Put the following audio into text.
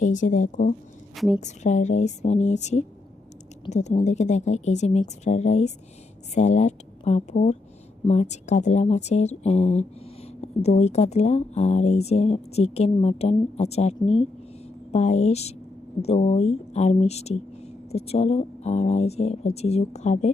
এই যে দেখো mix fried rice বানিয়েছি, তো তোমাদেরকে দেখাই। এই যে mix fried rice, salad, পাঁপড়, মাছ, কাতলা মাছের দই কাতলা, আর এই যে চিকেন, মাটন আর চাটনি, পায়েস, দই আর মিষ্টি। তো চলো, আর এই যে এবার জিজু খাবে।